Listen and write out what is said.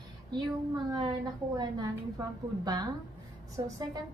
Yung mga nakuha namin from food bank. So, second